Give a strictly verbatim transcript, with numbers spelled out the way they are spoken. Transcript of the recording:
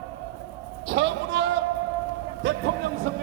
처음으로 대통령 선거.